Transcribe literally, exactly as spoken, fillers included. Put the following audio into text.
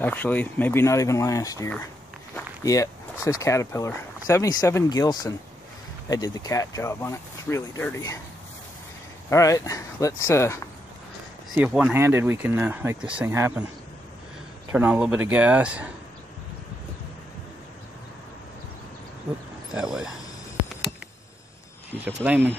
Actually, maybe not even last year. Yeah, it says Caterpillar. seventy-seven Gilson. I did the cat job on it. It's really dirty. All right, let's uh, see if one-handed we can uh, make this thing happen. Turn on a little bit of gas. Oop, that way. She's a flaming.